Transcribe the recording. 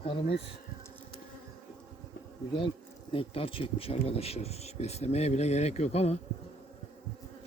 Arımız güzel nektar çekmiş arkadaşlar. Hiç beslemeye bile gerek yok ama.